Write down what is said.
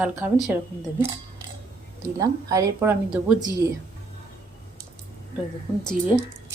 ঝাল খাবেন সেরকম দেবেন। দিলাম। আর এরপর আমি দেবো জিরে। দেখুন জিরে।